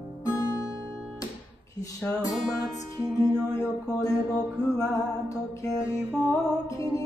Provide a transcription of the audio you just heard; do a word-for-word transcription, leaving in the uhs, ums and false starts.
汽車を待つ君の横で僕は時計を気に。